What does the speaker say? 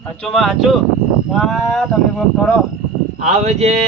હાચું માં હાચું. માં તમે કોક કરો. આવજે.